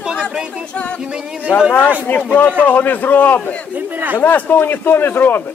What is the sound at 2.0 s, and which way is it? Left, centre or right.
A man's voice, left.